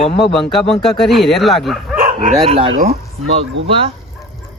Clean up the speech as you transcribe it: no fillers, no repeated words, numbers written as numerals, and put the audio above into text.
ગામમાં બંકા બંકા કરી હેરે જ લાગી. હીરા જ લાગો. મગુબા.